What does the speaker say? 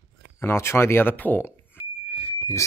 And I'll try the other port. You can